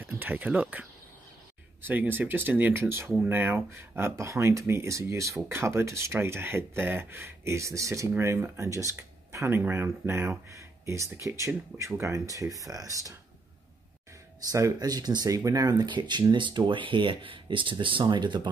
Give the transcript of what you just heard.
And take a look. So you can see we're just in the entrance hall now. Behind me is a useful cupboard. Straight ahead there is the sitting room, and just panning round now is the kitchen, which we'll go into first. So as you can see, we're now in the kitchen. This door here is to the side of the